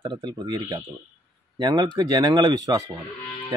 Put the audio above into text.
അത്തരത്തിൽ പ്രതികരിക്കാത്തത്. ഞങ്ങൾക്ക് ജനങ്ങളെ വിശ്വാസമാണ്.